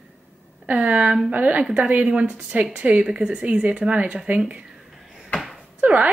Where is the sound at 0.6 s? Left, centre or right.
Right.